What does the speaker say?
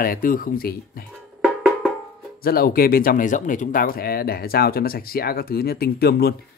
04 không gì này. Rất là ok, bên trong này rỗng để chúng ta có thể để dao cho nó sạch sẽ các thứ nhé, tinh tươm luôn.